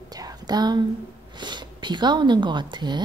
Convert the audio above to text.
자, 그 다음 비가 오는 것 같은.